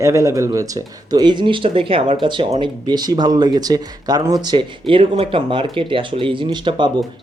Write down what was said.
Available রয়েছে। তো এই জিনিসটা দেখে আমার কাছে অনেক বেশি ভালো লেগেছে, কারণ হচ্ছে এরকম একটা মার্কেটে আসলে এই জিনিসটা পাবো।